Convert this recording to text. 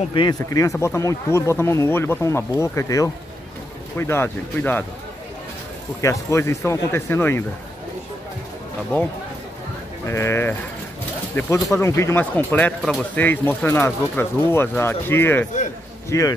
Compensa, criança bota a mão em tudo, bota a mão no olho, bota a mão na boca, entendeu? Cuidado, gente, cuidado. Porque as coisas estão acontecendo ainda. Tá bom? Depois eu vou fazer um vídeo mais completo pra vocês, mostrando as outras ruas, a Tier.